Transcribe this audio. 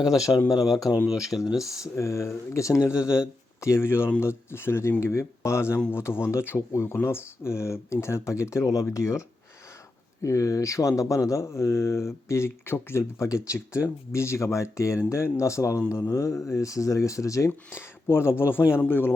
Arkadaşlar merhaba, kanalımıza hoş geldiniz. Geçenlerde de diğer videolarımda söylediğim gibi bazen Vodafone'da çok uyguna internet paketleri olabiliyor. Şu anda bana da bir çok güzel bir paket çıktı. 1 GB değerinde, nasıl alındığını sizlere göstereceğim. Bu arada Vodafone yanımda uygulama.